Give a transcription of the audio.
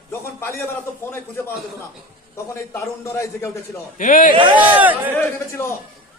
যখন পালিয়ে বেড়াতো, ফোনে খুঁজে পাওয়া যেত না, তখন এই তারুণ্যরাই জেগে উঠেছিল, নেমেছিল।